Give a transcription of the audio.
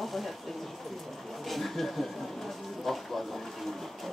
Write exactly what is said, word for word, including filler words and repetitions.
Ach, war.